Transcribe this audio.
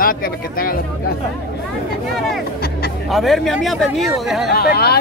Que están a la A verme a mí ha venido, deja de.